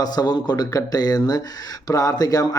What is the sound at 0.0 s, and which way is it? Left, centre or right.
Speech, left.